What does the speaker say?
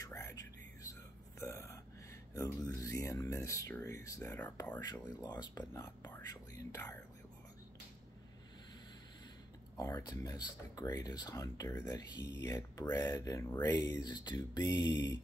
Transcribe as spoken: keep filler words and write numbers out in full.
Tragedies of the Eleusinian mysteries that are partially lost but not partially entirely lost. Artemis, the greatest hunter that he had bred and raised to be.